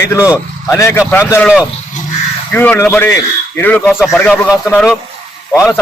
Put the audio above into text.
రైతులు అనేక ప్రాంతాలలో క్యూలో నిలబడి ఎరువుల కోసం పడిగాపులు కాస్తున్నారు. వాళ్ళ.